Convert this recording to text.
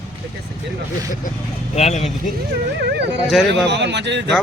జరే బాబు.